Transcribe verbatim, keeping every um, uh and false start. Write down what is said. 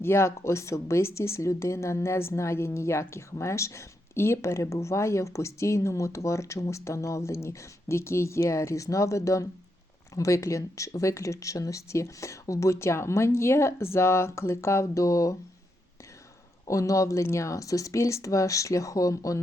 Як особистість людина не знає ніяких меж і перебуває в постійному творчому становленні, який є різновидом виключеності в буття. Маньє закликав до оновлення суспільства шляхом.